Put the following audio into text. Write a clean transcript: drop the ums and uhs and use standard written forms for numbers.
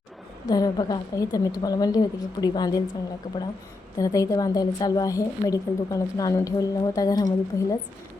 तर बघा, आता इथं मी तुम्हाला म्हणले होते की पुडी बांधेल चांगला कपडा. तर आता इथं बांधायला चालू आहे. मेडिकल दुकानातून आणून ठेवलेला होता घरामध्ये पहिलंच.